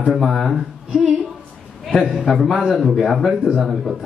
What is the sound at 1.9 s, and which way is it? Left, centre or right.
Speech, centre.